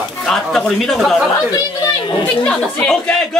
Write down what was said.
あった、これ見たことある。スパークリングワイン持ってきた私。オッケー。